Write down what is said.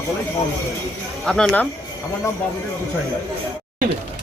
বলেই সমাবেশ হয়েছে। আপনার নাম? আমার নাম বাসুদেব গোসাই।